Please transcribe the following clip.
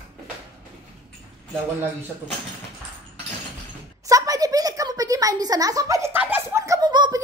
Lawan lagi satu. Sampai di bilik kamu pergi main di sana, sampai di tandas pun kamu bawa pergi.